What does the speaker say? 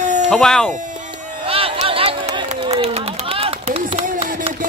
Không vào. Tỷ số là 1.